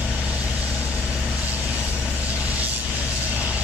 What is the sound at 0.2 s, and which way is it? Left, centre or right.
Vehicle, right.